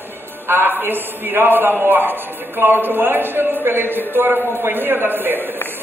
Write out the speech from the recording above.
A Espiral da Morte, de Cláudio Ângelo, pela editora Companhia das Letras.